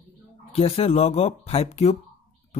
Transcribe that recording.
কি আছে? Log of 5 cube.